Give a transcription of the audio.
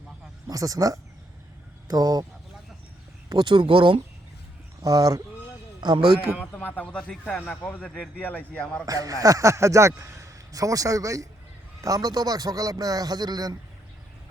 মাছ আছে না? তো প্রচুর গরম, আর আমরা ওই আমার তো মাথা মাথা ঠিক থাকে না, কবে যে ডেট দিয়া লাইছি আমারও খেয়াল নাই। যাক, সমস্যা হবে ভাই। তা আমরা তো অবাক, সকালে আপনি হাজির হলেন।